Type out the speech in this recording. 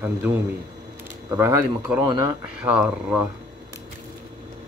اندومي. طبعا هذه مكرونة حارة.